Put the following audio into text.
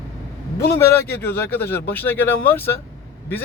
Bunu merak ediyoruz arkadaşlar. Başına gelen varsa bize